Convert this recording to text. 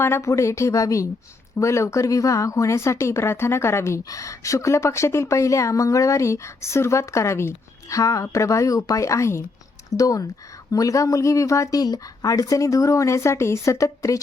पुढे ठेवावी व लवकर विवाह होण्यासाठी प्रार्थना करावी. शुक्ल पक्षातील पहिल्या मंगळवारी सुरुवात करावी. हा प्रभावी उपाय आहे. 2. मुलगा मुलगी विवाहातील अडचणी दूर होण्यासाठी सतत.